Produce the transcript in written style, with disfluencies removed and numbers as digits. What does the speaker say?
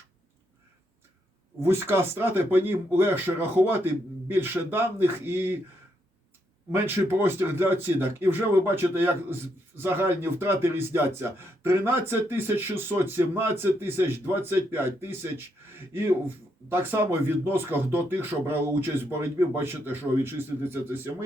Вузька страта, по ній легше рахувати, більше даних і менший простір для оцінок. І вже ви бачите, як загальні втрати різняться: 13 600, 17 тисяч, 25 тисяч. І так само в відносках до тих, що брали участь в боротьбі, бачите, що від 67